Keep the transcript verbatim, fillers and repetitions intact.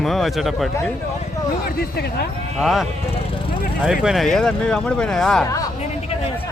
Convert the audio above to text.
వచ్చేటప్పటికి ఆ, అయిపోయినాయి. ఏదా, మీవి అమ్ముడు పోయినాయా?